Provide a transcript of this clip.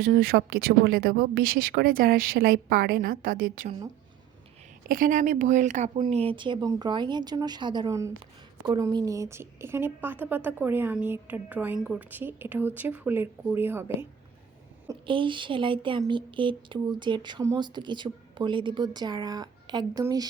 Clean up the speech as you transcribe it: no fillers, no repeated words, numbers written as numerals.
সব কিছু বলে দেবো, বিশেষ করে যারা সেলাই পারে না তাদের জন্য। এখানে আমি ভয়েল কাপড় নিয়েছি এবং ড্রয়িংয়ের জন্য সাধারণ কলমই নিয়েছি। এখানে পাতা পাতা করে আমি একটা ড্রয়িং করছি, এটা হচ্ছে ফুলের কুড়ি হবে। এই সেলাইতে আমি A to Z সমস্ত কিছু বলে দিব, যারা একদমই।